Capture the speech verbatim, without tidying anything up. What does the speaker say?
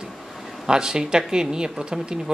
আর সেইটাকে নিয়ে প্রথমে তিনি।